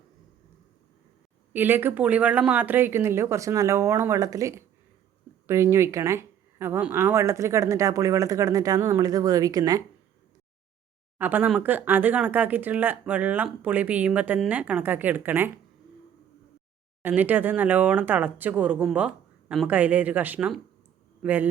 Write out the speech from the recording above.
ഇതിലേക്ക് പുളിവെള്ളം മാത്രമേ ഒഴിക്കുന്നുള്ളൂ. കുറച്ച് നല്ലോണം വെള്ളത്തിൽ പിഴിഞ്ഞൊഴിക്കണേ. അപ്പം ആ വെള്ളത്തിൽ കിടന്നിട്ട്, ആ പുളിവെള്ളത്തിൽ കിടന്നിട്ടാണ് നമ്മളിത് വേവിക്കുന്നത്. അപ്പം നമുക്ക് അത് കണക്കാക്കിയിട്ടുള്ള വെള്ളം പുളി പിഴിയുമ്പോൾ തന്നെ കണക്കാക്കി എടുക്കണേ. എന്നിട്ടത് നല്ലോണം തിളച്ച് കുറുകുമ്പോൾ നമുക്കതിലൊരു കഷ്ണം വെല്ലം.